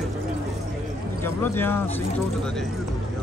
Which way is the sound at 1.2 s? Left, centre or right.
Centre.